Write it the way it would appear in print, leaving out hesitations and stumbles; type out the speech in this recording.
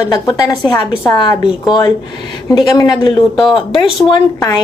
Nagpunta na si Habi sa Bicol. Hindi kami nagluluto. There's one time,